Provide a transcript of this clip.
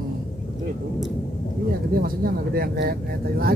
Iya gede, maksudnya nggak gede yang kayak tadi lagi.